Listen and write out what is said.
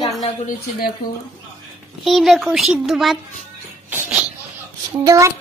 রান্না করেছি দেখো। এই দেখো সিদ্ধ ভাত, সিদ্ধ ভাত।